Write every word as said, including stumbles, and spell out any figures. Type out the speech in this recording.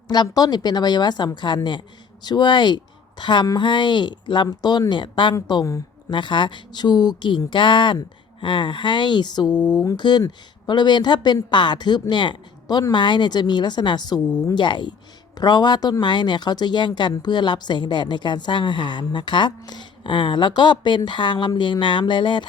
ลำต้นเนี่ยเป็นอวัยวะสำคัญเนี่ยช่วยทำให้ลำต้นเนี่ยตั้งตรงนะคะ ชูกิ่งก้านให้สูงขึ้น บริเวณถ้าเป็นป่าทึบเนี่ยต้นไม้เนี่ยจะมีลักษณะสูงใหญ่ เพราะว่าต้นไม้เนี่ยเขาจะแย่งกันเพื่อรับแสงแดดในการสร้างอาหารนะคะ อ่าแล้วก็เป็นทางลำเลียงน้ำและแร่